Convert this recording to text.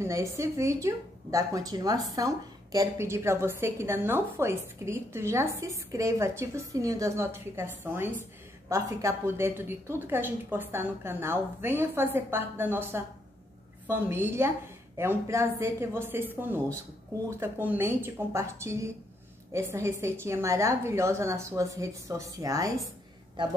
Nesse vídeo da continuação, quero pedir para você que ainda não foi inscrito, já se inscreva, ative o sininho das notificações para ficar por dentro de tudo que a gente postar no canal. Venha fazer parte da nossa família, é um prazer ter vocês conosco. Curta, comente, compartilhe essa receitinha maravilhosa nas suas redes sociais, tá bom?